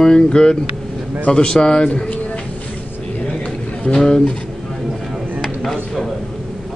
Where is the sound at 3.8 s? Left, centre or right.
Centre.